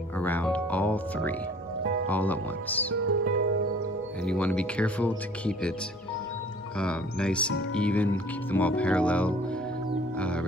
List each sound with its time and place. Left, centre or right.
0.2 s music: centre
2.0 s speech: centre
3.0 s speech: right
4.2 s speech: centre
6.8 s speech: centre
10.1 s music: centre